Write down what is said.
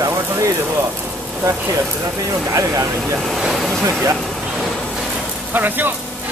我成立的时候，咱开个车，咱肥牛干净干净去，不成街。他说行。